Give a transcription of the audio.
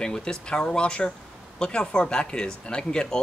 With this power washer, look how far back it is, and I can get all